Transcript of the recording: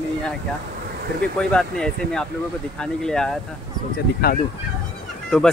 नहीं आया क्या, फिर भी कोई बात नहीं, ऐसे मैं आप लोगों को दिखाने के लिए आया था, सोचा दिखा दूँ। तो बस।